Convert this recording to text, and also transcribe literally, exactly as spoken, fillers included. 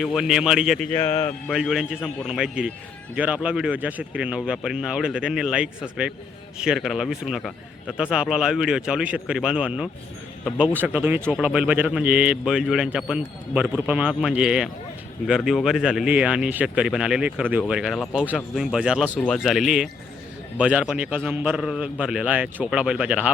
व नेमाडी जातीच्या बैलजोड्यांची संपूर्ण माहिती दिली. जर आपला व्हिडिओ ज्या शेतकऱ्यांना, व्यापाऱ्यांना आवडेल तर त्यांनी like, subscribe, share करायला विसरू नका. तर तसा आपला लाईव्ह व्हिडिओ चालू आहे शेतकरी बांधवांनो. तर बघू शकता तुम्ही, चोपडा बैल बाजारात म्हणजे बैलजोड्यांच्या पण भरपूर प्रमाणात म्हणजे गर्दी वगैरे झालेली आहे आणि शेतकरी पण आलेले आहे खरेदी वगैरे करायला. पाहू शकता तुम्ही, बाजारला सुरुवात झालेली आहे. बाजार पण एकच नंबर भरलेला आहे. चोपडा बैल बाजार हा.